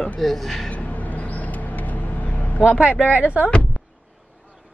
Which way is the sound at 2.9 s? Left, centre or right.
Right.